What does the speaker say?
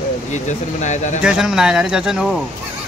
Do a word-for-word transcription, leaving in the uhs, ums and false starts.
ये जश्न मनाया जा रहा है, जश्न मनाया जा रहा है, जश्न हो।